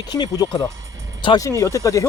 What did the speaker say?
힘이 부족하다. 자신이 여태까지.